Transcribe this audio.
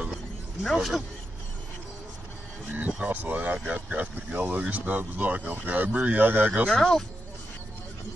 No.